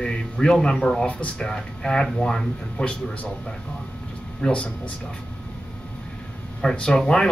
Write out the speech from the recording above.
A real number off the stack, add 1, and push the result back on. Just real simple stuff. All right, so at line